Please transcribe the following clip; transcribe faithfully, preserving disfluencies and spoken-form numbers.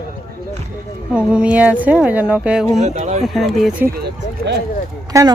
ও ঘুমিয়ে আছে, ওই জন্য ওকে ঘুম এখানে দিয়েছি। কেন?